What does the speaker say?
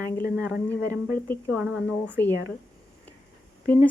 ടാങ്കിൽ നിറഞ്ഞ് വരുമ്പോഴത്തേക്കുമാണ് വന്ന് ഓഫ് ചെയ്യാറ്. പിന്നെ.